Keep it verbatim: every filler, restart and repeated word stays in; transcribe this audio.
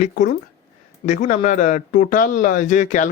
Click করুন। দেখুন, আপনার টোটাল যে ক্যাল।